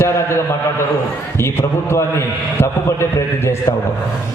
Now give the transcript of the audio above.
ఇష్టారాజ్యంగా మాట్లాడతారు. ఈ ప్రభుత్వాన్ని తప్పుపట్టే ప్రయత్నం చేస్తా ఉన్నారు.